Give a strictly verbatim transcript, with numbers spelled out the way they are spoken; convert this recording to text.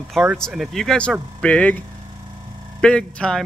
Parts. And if you guys are big, big time